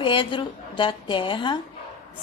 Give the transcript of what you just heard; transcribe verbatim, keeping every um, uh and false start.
Pedro da Terra.